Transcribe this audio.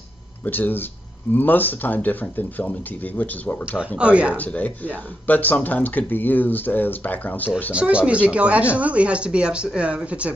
Which is most of the time different than film and TV, which is what we're talking about here today. Yeah. But sometimes could be used as background source in a club or Source music, something. Absolutely has to be, if it's a